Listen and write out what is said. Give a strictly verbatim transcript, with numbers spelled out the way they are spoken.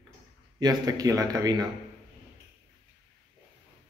Y hasta aquí la cabina.